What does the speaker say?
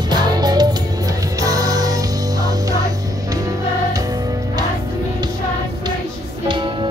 Diamonds in the sky, arms rise to the universe as the moon shines graciously.